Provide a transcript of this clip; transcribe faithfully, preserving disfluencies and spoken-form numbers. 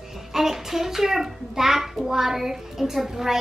And it tints your bath water into bright.